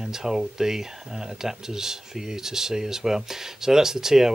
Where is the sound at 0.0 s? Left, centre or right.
Centre.